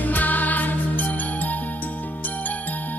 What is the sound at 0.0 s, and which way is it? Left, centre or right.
Music, left.